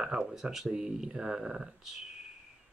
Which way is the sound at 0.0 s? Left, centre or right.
Centre.